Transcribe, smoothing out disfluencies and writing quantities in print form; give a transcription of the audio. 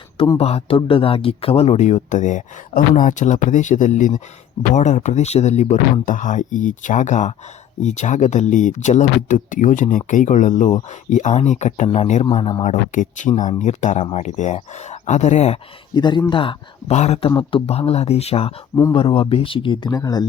ತುಂಬ ದೊಡ್ಡದಾಗಿ ಕವಲೊಡೆಯುತ್ತದೆ. ಅರುಣಾಚಲ ಪ್ರದೇಶದಲ್ಲಿ ಬಾರ್ಡರ್ ಪ್ರದೇಶದಲ್ಲಿ ಬರುವಂತಹ ಈ ಜಾಗದಲ್ಲಿ ಜಲವಿದ್ಯುತ್ ಯೋಜನೆ ಕೈಗೊಳ್ಳಲು ಈ ಅಣೆಕಟ್ಟನ್ನು ನಿರ್ಮಾಣ ಮಾಡೋಕೆ ಚೀನಾ ನಿರ್ಧಾರ ಮಾಡಿದೆ. ಆದರೆ ಇದರಿಂದ ಭಾರತ ಮತ್ತು ಬಾಂಗ್ಲಾದೇಶ ಮುಂಬರುವ ಬೇಸಿಗೆ ದಿನಗಳಲ್ಲಿ.